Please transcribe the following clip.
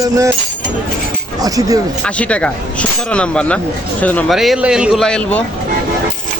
80 দেবে। 80 টাকা। 17 নাম্বার না? 17 নাম্বার। এলগুলা এলবো।